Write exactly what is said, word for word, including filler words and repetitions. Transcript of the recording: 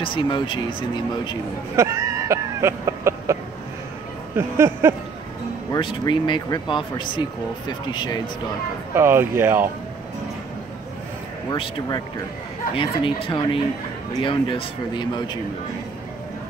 Emojis in the Emoji Movie. Worst remake, ripoff, or sequel, Fifty Shades Darker. Oh, yeah. Worst director, Anthony Tony Leondis for the Emoji Movie.